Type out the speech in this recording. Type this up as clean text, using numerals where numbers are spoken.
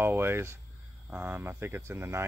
Always. I think it's in the